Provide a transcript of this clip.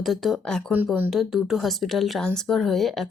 তো এখন পর্যন্ত দুটো হসপিটাল ট্রান্সফার হয়ে।